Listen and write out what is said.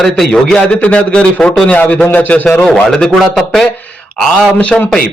ఎవరైతే యోగి ఆదిత్యనాథ్ గారి ఫోటోని ఆ విధంగా చేశారో వాళ్ళది కూడా తప్పే. ఆ అంశంపై